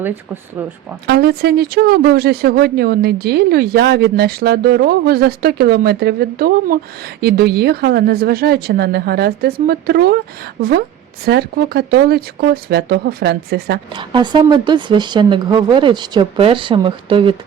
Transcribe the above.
Католицьку службу. Але це нічого, бо вже сьогодні у неділю я віднайшла дорогу за 100 кілометрів від дому і доїхала, незважаючи на негаразди з метро, в церкву католицьку святого Франциса. А саме тут священник говорить, що першими, хто